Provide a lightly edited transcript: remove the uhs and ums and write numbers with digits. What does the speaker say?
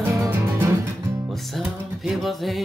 Well, some people think.